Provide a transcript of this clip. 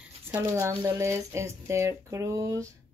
Saludándoles, Esther Cruz.